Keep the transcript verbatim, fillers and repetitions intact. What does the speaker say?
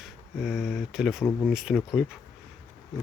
E, telefonu bunun üstüne koyup.